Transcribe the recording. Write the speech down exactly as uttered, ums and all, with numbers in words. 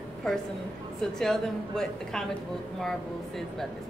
Person. So tell them what the comic book Marvel says about this.